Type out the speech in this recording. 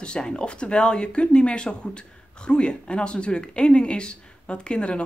Te zijn. Oftewel, je kunt niet meer zo goed groeien. En als er natuurlijk één ding is wat kinderen nog